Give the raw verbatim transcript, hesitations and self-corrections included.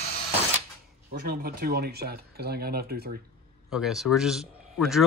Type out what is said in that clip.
We're just gonna put two on each side because I ain't got enough to do three. Okay, so we're just, we're drilling.